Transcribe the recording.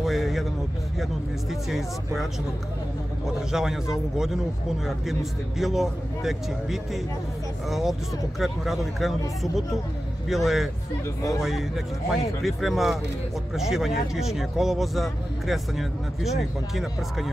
Ovo je jedna od investicija iz pojačanog održavanja za ovu godinu. Puno je aktivnosti bilo, tek će ih biti. Ovde su konkretno radovi krenuli u subotu. Bilo je nekih manjih priprema, otprašivanje i čišćenje kolovoza, kresanje nadvišenih bankina, prskanje.